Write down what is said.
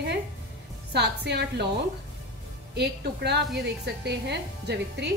हैं 7 से 8 लौंग, एक टुकड़ा आप ये देख सकते हैं जावित्री।